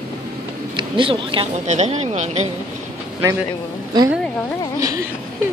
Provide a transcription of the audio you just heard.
Just walk out with it. They're not even gonna notice. Maybe they will.